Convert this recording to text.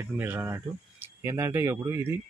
Mirror అన్నట్టు. ఏంటంటే ఇప్పుడు ఇది.